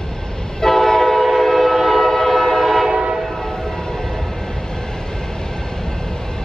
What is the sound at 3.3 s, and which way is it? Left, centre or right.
Train, centre.